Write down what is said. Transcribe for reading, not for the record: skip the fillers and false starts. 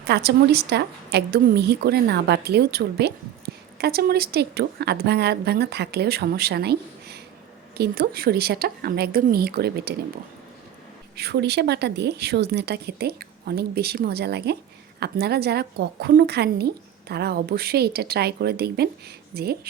কাঁচামরিচটা একদম মিহি করে না বাটলেও চলবে। কাঁচামরিচটা একটু আধ ভাঙা আধ ভাঙা থাকলেও সমস্যা নাই, কিন্তু সরিষাটা আমরা একদম মিহি করে বেটে নেব। সরিষা বাটা দিয়ে সজনেটা খেতে অনেক বেশি মজা লাগে। আপনারা যারা কখনো খাননি তারা অবশ্যই এটা ট্রাই করে দেখবেন যে।